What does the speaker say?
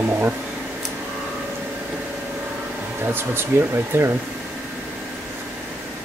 More. That's what you get right there.